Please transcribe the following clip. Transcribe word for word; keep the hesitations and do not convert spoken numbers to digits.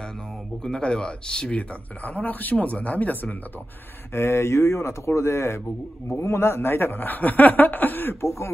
あの、僕の中では痺れたんですよね。あのラフ・シモンズが涙するんだと、えー、いうようなところで、僕、僕もな、泣いたかな。僕も。